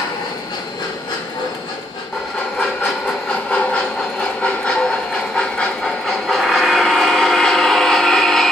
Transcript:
(no speech)